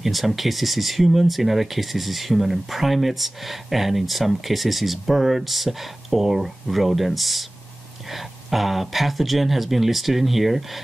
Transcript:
In some cases it's humans, in other cases it's human and primates, and in some cases it's birds or rodents. Pathogen has been listed in here.